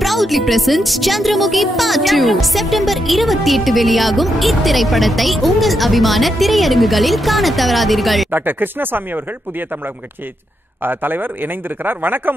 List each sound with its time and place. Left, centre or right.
0.0 s speech: centre
8.3 s speech: right
10.8 s speech: right